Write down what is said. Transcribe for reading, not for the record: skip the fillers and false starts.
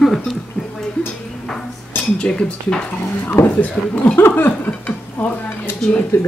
Jacob's too tall now at this table. You like to